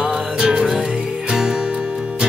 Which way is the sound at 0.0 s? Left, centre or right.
Centre.